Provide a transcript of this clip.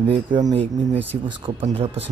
देख रहे हो मैं एक में सिर्फ उसको 15%